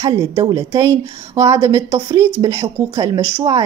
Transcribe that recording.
حل الدولتين وعدم التفريط بالحقوق المشروعة.